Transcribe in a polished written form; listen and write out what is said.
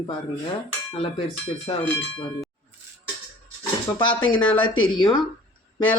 பாருங்கள், நல்லா பெருசு பெருசாக வந்துருக்கு பாருங்கள். இப்போ பார்த்தீங்கன்னாலே தெரியும் மேலே.